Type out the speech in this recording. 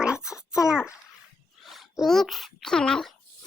করেছে। চলো নেক্সট খেলায়।